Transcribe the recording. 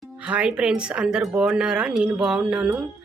Hi friends, అందరు బాగున్నారా? నేను బాగున్నాను.